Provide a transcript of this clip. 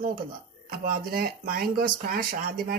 നോക്കുന്നത്. അപ്പോൾ അതിനെ മാംഗോ സ്ക്വാഷ് ആദ്യമായിട്ട്.